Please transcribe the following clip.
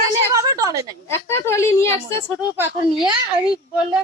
সেভাবে ডলে নাই। একটা ট্রলি নিয়ে আসছে ছোট পাথর নিয়ে। আমি বললাম।